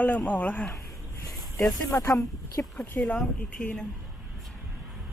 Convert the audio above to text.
เริ่มออกแล้วค่ะ เดี๋ยวซิมาทำคลิปผักชีล้อมอีกทีหนึ่ง